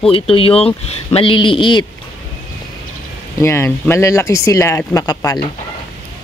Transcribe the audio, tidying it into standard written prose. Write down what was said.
Po ito yung maliliit. Yan, malalaki sila at makapal.